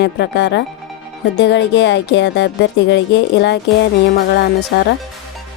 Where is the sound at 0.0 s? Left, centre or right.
Left.